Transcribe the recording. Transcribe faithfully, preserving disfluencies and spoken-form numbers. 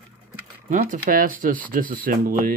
Not the fastest disassembly.